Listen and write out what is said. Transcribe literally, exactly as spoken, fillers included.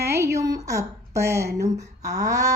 அம்மையும் அப்பனும். ஆ.